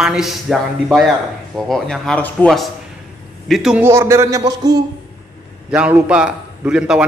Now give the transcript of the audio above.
Manis jangan dibayar, pokoknya harus puas. Ditunggu orderannya bosku. Jangan lupa durian Tawan.